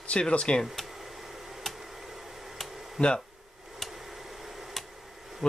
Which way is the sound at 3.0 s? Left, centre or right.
Left.